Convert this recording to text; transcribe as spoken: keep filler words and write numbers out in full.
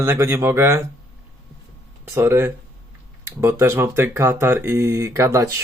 Nie mogę. Sorry. Bo też mam ten katar i gadać.